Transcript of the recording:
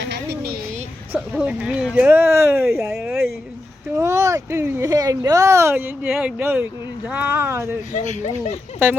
ขอบคุณมีเด้อยายเอ้ย โอ้ย อยู่ดีแฮงเด้อ อยู่ดีแฮงเด้อ สาธุ ไป